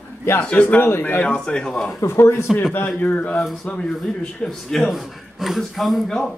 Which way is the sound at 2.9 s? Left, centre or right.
Left.